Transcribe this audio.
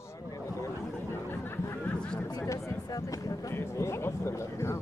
Die da sind fertig, oder?